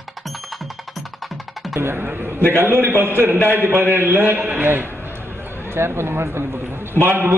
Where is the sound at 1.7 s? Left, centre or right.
Right.